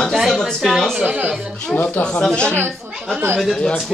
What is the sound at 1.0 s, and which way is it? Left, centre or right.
Speech, right.